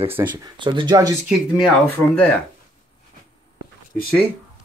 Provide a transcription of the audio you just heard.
Extension. So the judges kicked me out from there. You see?